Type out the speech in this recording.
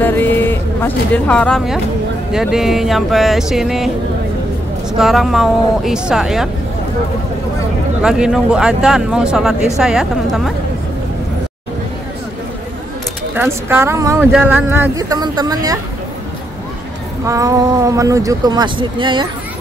Dari Masjidil Haram ya. Jadi nyampe sini sekarang mau Isya ya. Lagi nunggu adzan, mau sholat Isya ya teman-teman. Dan sekarang mau jalan lagi teman-teman ya. Mau menuju ke masjidnya ya.